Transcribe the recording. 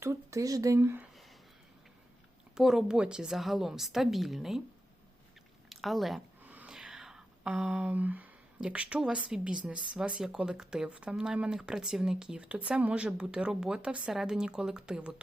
Тут тиждень по роботі загалом стабільний, але якщо у вас свій бізнес, у вас є колектив там найманих працівників, то це може бути робота всередині колективу.